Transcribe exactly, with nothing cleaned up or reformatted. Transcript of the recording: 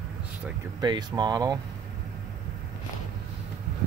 It's like your base model.